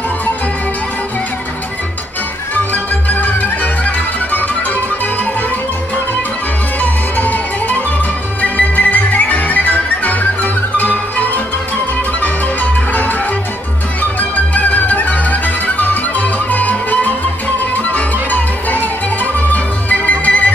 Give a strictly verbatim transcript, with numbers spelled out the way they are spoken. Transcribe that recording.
(no speech)